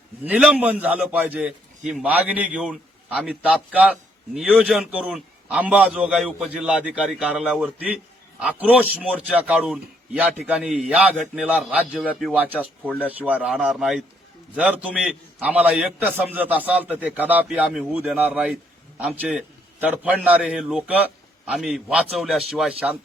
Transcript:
निलंबन झालं पाहिजे. ही मागणी घेऊन आम्ही तात्काळ नियोजन करून अंबाजोगाई उपजिल्हाधिकारी कार्यालयावरती आक्रोश मोर्चा काढून या ठिकाणी या घटनेला राज्यव्यापी वाचा फोडल्याशिवाय राहणार नाहीत. जर तुम्ही आम्हाला एकटं समजत असाल तर ते कदापि आम्ही होऊ देणार नाहीत. आमचे तडफडणारे हे लोक आम्ही वाचवल्याशिवाय शांत.